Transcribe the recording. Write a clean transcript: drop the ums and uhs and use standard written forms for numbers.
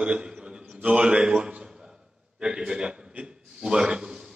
गरज आहे किंवा जिथून जवळ जाईल वाहन क्षमता त्या ठिकाणी आपण ते उभारणी करू शकतो.